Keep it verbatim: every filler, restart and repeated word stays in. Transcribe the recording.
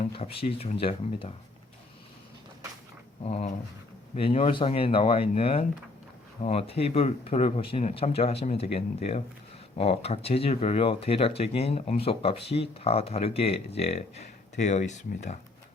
값이 존재합니다. 어, 매뉴얼상에 나와 있는 어, 테이블표를 보시는 참조하시면 되겠는데요. 어, 각 재질별로 대략적인 음속값이 다 다르게 이제 되어 있습니다.